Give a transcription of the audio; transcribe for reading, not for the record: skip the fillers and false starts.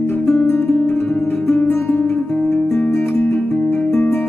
(no speech)